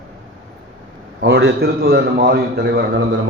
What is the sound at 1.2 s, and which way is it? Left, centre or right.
A man's voice, right.